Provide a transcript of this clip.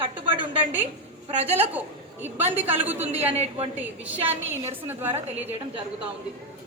కట్టుబడి ఉండండి, ప్రజలకు ఇబ్బంది కలుగుతుంది అనేటువంటి విషయాన్ని ఈ నిరసన ద్వారా తెలియజేయడం జరుగుతూ ఉంది.